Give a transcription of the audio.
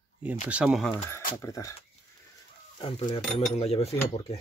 Y empezamos a apretar. A emplear primero una llave fija porque